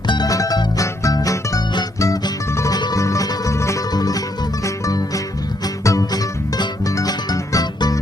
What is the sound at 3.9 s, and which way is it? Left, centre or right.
Music, left.